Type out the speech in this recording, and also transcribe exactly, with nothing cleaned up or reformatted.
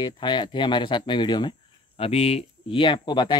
था थे हमारे साथ में वीडियो में। अभी ये आपको बताएं।